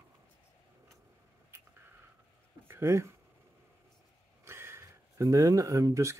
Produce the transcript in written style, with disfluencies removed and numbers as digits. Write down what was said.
Okay. And then I'm just